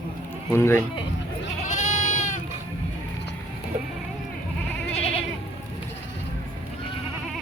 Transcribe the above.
होऊन जाईल.